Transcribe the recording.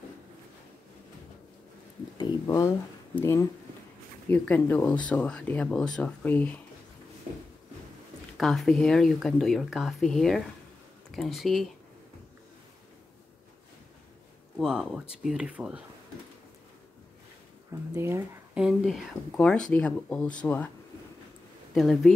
Table. Then you can do also, they have also free coffee here. You can do your coffee here. You can see. Wow, it's beautiful from there. And of course, they have also a television.